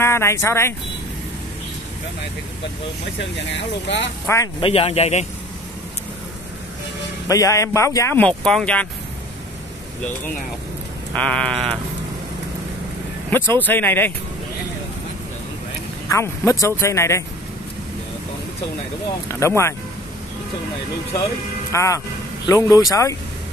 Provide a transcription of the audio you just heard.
Này sao đây? Cái này thì cũng bình thường, mới sơn vàng áo luôn đó. Khoan, bây giờ vậy đi. Bây giờ em báo giá một con cho anh. Lựa con nào? À, Mitsubishi này đi. Không, Mitsubishi này đi. Giờ con Mitsubishi này đúng không? À, đúng rồi. Mitsubishi này luôn sới. À, luôn đuôi sới.